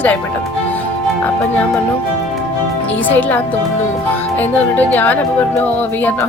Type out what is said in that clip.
ആയി പെട്ടെന്ന്. അപ്പം ഞാൻ പറഞ്ഞു ഈ സൈഡിലാന്ന് തോന്നുന്നു എന്ന് പറഞ്ഞിട്ട് ഞാനപ്പോൾ പറഞ്ഞു, "We are not."